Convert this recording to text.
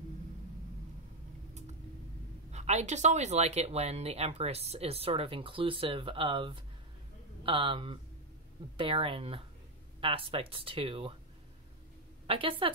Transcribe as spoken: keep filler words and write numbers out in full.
I just always like it when the Empress is sort of inclusive of um, barren aspects too. I guess that's